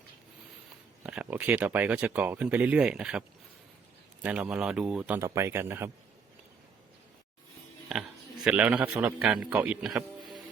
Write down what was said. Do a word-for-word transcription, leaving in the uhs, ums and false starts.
นะครับโอเคต่อไปก็จะก่อขึ้นไปเรื่อยๆนะครับ แล้วเรามารอดูตอนต่อไปกันนะครับ อ่ะเสร็จแล้วนะครับสำหรับการก่ออิฐนะครับ